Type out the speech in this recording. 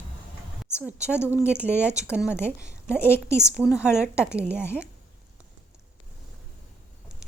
स्वच्छ धुवून घेतलेल्या चिकनमध्ये 1 टीस्पून हळद टाकलेली आहे.